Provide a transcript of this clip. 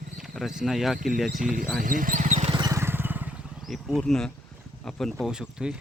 रचना या किल्ल्याची आहे. हे पूर्ण आपण पाहू शकतोय.